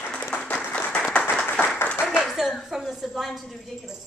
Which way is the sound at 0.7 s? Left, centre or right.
Left.